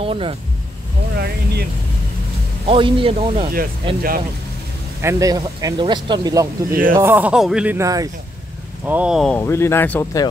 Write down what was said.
Owner? Owner Indian. Oh, Indian owner. Yes, Punjabi. And the restaurant belong to the Yes. Oh, really nice. Oh, really nice hotel.